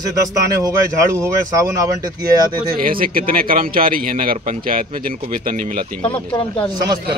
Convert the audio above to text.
जैसे दस्ताने हो गए, झाड़ू हो गए, साबुन आवंटित किए जाते थे। ऐसे कितने कर्मचारी हैं नगर पंचायत में जिनको वेतन नहीं मिला 3 महीने? समस्त।